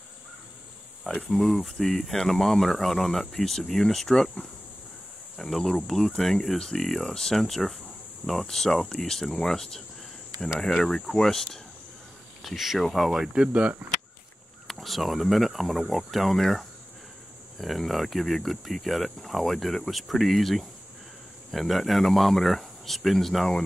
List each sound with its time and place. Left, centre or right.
1.3 s speech: centre
13.5 s speech: right
14.7 s speech: centre